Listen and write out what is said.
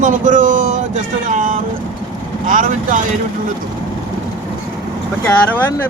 നമുക്കൊരു ജസ്റ്റ് ഒരു 6 മിനിറ്റ് 7 മിനിറ്റിനുള്ളിൽ എത്തും. ഇപ്പം കാരവാൻ.